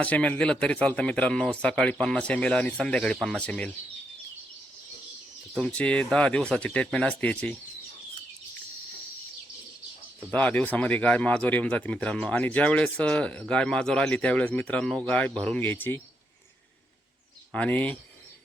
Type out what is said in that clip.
ml दिलं तरी चालतं मित्रांनो. सकाळी 50 ml आणि संध्याकाळी 50 ml. तर तुमची 10 दिवसाची ट्रीटमेंट असते याची. तर 10 दिवसामध्ये गाय माजोर येऊन जाते मित्रांनो. आणि ज्यावेळेस गाय माजोर आली, त्यावेळेस मित्रांनो गाय भरून घ्यायची आणि.